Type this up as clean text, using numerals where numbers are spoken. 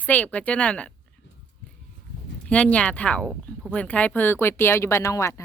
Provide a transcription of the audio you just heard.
เสพกับเจ้านั่นน่ะ เฮือนยาเถาผู้เพิ่นขายเพอก๋วยเตี๋ยวอยู่บ้านน้องวัด.